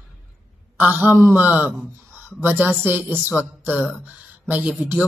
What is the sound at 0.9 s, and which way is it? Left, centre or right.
Speech, right.